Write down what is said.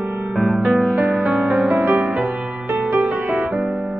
(no speech)